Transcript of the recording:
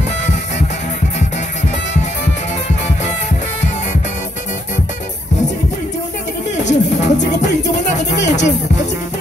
I take a break to another dimension. I take a break to another dimension. I take a